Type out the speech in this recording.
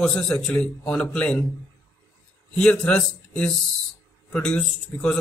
Forces actually on a plane. Here thrust is produced because